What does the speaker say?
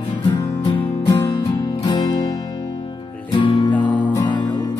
Lila.